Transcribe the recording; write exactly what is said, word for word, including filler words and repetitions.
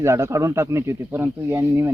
झाडं काढून टाकण्याची होती, परंतु यांनी.